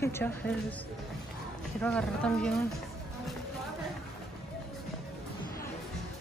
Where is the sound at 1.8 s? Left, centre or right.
Centre.